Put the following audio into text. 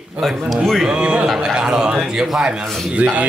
Ui,